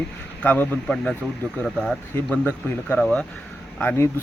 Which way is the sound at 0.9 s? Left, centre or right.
Centre.